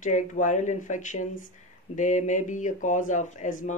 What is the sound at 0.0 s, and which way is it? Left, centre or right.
Speech, left.